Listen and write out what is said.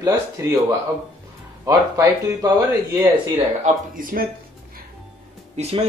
Plus 3 होगा। अब और 5 to the power ये ऐसे ही रहेगा। अब इसमें